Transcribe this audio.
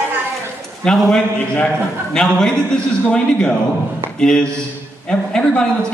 Now the way, exactly. Now the way that this is going to go is, everybody, let's